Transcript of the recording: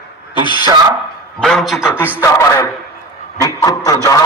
ঈর্ষা বঞ্চিত তিস্তাপাড়ের বিক্ষুব্ধ।